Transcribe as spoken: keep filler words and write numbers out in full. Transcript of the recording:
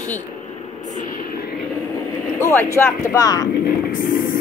Heat. Oh, I dropped the box.